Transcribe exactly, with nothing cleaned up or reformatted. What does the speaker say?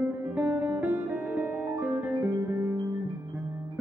(no speech)